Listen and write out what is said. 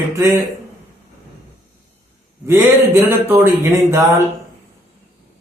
பெற்று வேறு கிரகத்தோடு இணைந்தால்.